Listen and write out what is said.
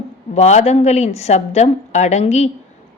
வாதங்களின் சப்தம் அடங்கி.